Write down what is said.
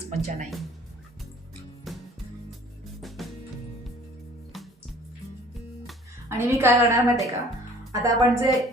मज्जा नाही. आणि मी काय करणार माहिती आहे का, आता आपण जे